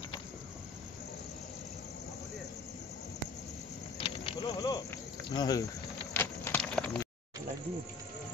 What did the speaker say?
হ্যাঁ।